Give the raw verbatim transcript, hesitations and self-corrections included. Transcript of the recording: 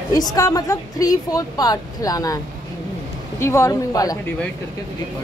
इसका मतलब three fourth part खिलाना है डिवॉर्मिंग वाला। डिवाइड करके थ्री।